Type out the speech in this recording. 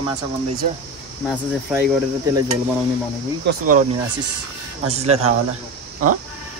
माछा बन्दैछ, माछा चाहिँ फ्राई गरेर त्यसलाई झोल बनाउने भनेको कि कस्तो गराउने आशिषलाई थाहा होला। अँ?